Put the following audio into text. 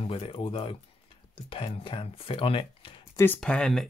With it, although the pen can fit on it. This pen